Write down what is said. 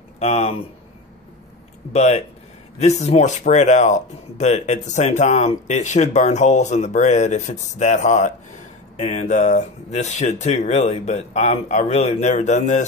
But this is more spread out, but at the same time, it should burn holes in the bread if it's that hot. And this should too, really. But I really have never done this.